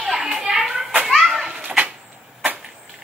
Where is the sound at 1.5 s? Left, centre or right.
Right.